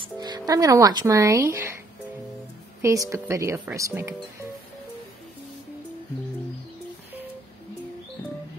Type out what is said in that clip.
I'm gonna watch my Facebook video first. Make it.